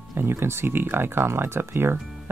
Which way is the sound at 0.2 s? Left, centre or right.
Right.